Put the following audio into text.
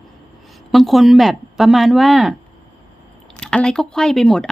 บางคนแบบประมาณว่า อะไรก็ไขว้ไปหมด